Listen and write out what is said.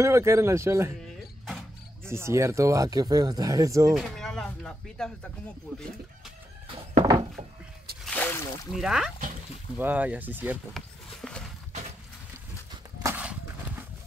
Le va a caer en la chola. Sí, cierto, va, qué feo está eso. Es que mira, la pita se está como pudriendo. Mira. Vaya, sí, cierto.